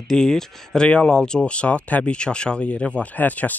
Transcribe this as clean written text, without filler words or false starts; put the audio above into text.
Deyir. Real alıcı olsa, təbii ki, aşağı yeri var. Hər kəs.